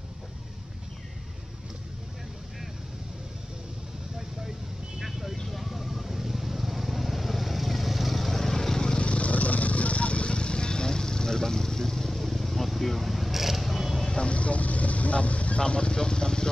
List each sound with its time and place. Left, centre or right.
5.0 s vehicle: centre
8.4 s vehicle: centre
9.0 s vehicle: left; by 14.0 s centre
14.1 s vehicle: left
15.6 s vehicle: left